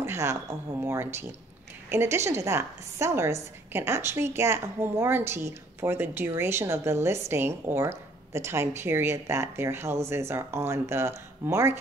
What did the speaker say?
Have a home warranty. In addition to that, sellers can actually get a home warranty for the duration of the listing or the time period that their houses are on the market.